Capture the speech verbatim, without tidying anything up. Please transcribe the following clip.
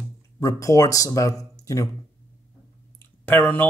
Reports about, you know, paranormal.